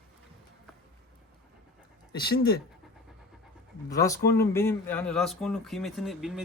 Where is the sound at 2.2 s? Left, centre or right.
Left.